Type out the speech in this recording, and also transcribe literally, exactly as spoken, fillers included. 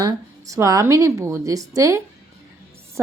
స్వామిని పూజిస్తే.